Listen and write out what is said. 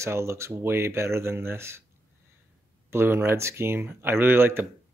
XL looks way better than this blue and red scheme. I really like the